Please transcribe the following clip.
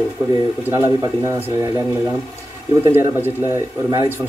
கொஞ்ச நாளாகவே பார்த்தீங்கன்னா சில இடங்களெல்லாம் 25,000 பட்ஜெட்டில் ஒரு மேரேஜ்.